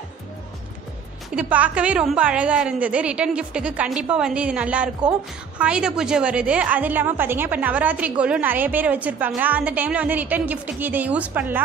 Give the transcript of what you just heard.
இது பார்க்கவே ரொம்ப அழகாக இருந்தது. ரிட்டன் கிஃப்ட்டுக்கு கண்டிப்பாக வந்து இது நல்லாயிருக்கும். ஆயுத பூஜை வருது. அது இல்லாமல் பார்த்தீங்கன்னா இப்போ நவராத்திரி கொலு நிறைய பேர் வச்சுருப்பாங்க. அந்த டைமில் வந்து ரிட்டன் கிஃப்ட்டுக்கு இதை யூஸ் பண்ணலாம்.